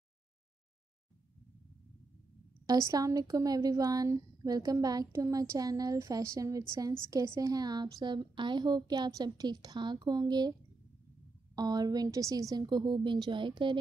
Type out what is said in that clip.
अस्सलाम वालेकुम everyone, welcome back to my channel Fashion with Sense। कैसे हैं आप सब? I hope कि आप सब ठीक ठाक होंगे और विंटर सीज़न को खूब इंजॉय करें।